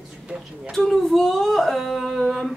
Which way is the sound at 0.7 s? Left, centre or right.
Centre.